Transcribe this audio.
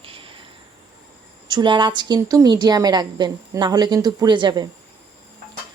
চুলার আঁচ কিন্তু মিডিয়ামে রাখবেন, না হলে কিন্তু পুড়ে যাবে।